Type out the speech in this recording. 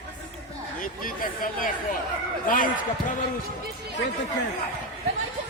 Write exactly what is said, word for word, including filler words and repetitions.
Не йди так далеко. Данечка, права ручка. Що таке?